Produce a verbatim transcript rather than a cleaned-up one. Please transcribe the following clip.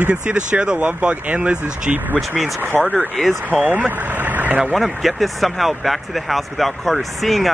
You can see the Share the Love Bug and Liz's Jeep, which means Carter is home. And I wanna get this somehow back to the house without Carter seeing us.